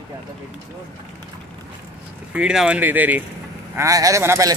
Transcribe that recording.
Speed ना बन रही तेरी। हाँ ऐसे बना पहले।